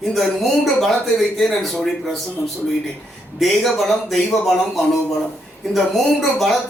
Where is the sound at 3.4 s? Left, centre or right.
Centre.